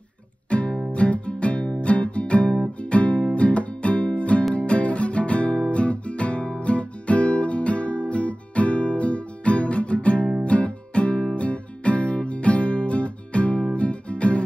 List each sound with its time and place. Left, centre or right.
0.5 s music: left
5.6 s guitar: left
10.4 s music: left